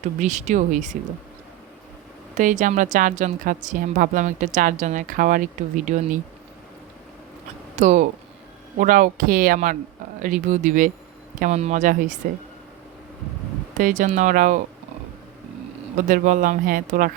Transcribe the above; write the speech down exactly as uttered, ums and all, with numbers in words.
একটু বৃষ্টিও হয়েছিল। তো এই যে আমরা চারজন খাচ্ছি, আমি ভাবলাম একটু চারজনের খাওয়ার একটু ভিডিও নিই। তো ওরাও খেয়ে আমার রিভিউ দিবে কেমন মজা হয়েছে। তো এই জন্য ওরাও, ওদের বললাম হ্যাঁ তোরা।